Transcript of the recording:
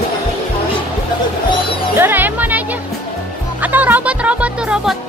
Doraemon aja. Atau robot-robot tuh, robot.